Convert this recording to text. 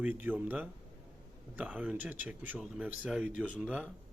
Videomda daha önce çekmiş olduğum FCI videosunda.